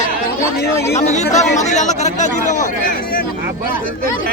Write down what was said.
ನಮಗೆ ಈ ಪ್ರಾಬ್ಲಮ್ ಮೊದಲು ಎಲ್ಲ ಕರೆಕ್ಟ್ ಆಗಿಲ್ಲ.